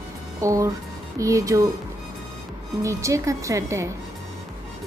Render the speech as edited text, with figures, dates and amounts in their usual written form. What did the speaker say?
और ये जो नीचे का थ्रेड है।